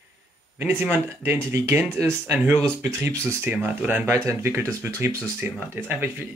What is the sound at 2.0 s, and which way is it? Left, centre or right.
Speech, right.